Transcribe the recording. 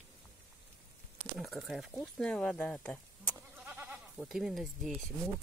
Ох, какая вкусная вода-то. Вот именно здесь. Мур.